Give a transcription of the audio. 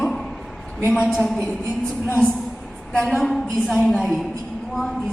Memang cantik. Di sebelah dalam design lain, di luar.